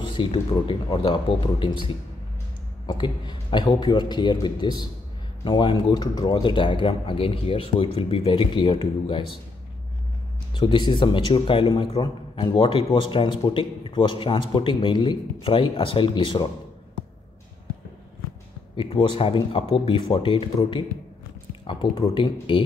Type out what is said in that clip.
C2 protein or the apoprotein C. Okay, I hope you are clear with this. Now I am going to draw the diagram again here so it will be very clear to you guys. So this is the mature chylomicron, and what it was transporting? It was transporting mainly triacylglycerol. It was having ApoB48 protein, apoprotein A.